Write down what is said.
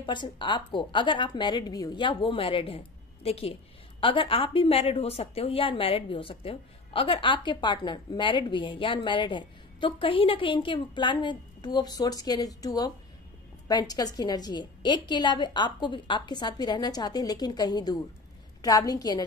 Person आपको, अगर आप मैरिड भी हो या वो मैरिड है, देखिए अगर आप भी मैरिड हो सकते हो या अनमैरिड भी हो सकते हो, अगर आपके पार्टनर मैरिड भी हैं या अनमैरिड हैं तो कहीं ना कहीं इनके प्लान में two of swords की energy, two of pentacles की एनर्जी है। एक के अलावा आपको भी, आपके साथ भी रहना चाहते हैं लेकिन कहीं दूर, ट्रैवलिंग की एनर्जी।